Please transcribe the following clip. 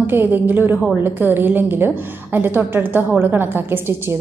നമുക്ക് ഏതെങ്കിലും ഒരു ഹോളിൽ കയറിയില്ലെങ്കിൽ അതിന്റെ തൊട്ടടുത്ത ഹോള് കണക്കാക്കി സ്റ്റിച്ച് ചെയ്ത്.